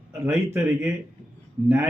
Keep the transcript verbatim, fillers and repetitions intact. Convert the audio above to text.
ರೈತರಿಗೆ ನ್ಯಾಯ.